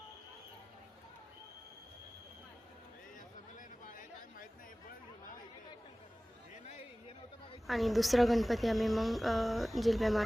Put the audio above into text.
आणि दुसरा गणपती आम्ही मग जिलब्या.